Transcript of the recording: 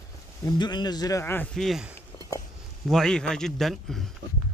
يبدو أن الزراعة فيه ضعيفة جدا.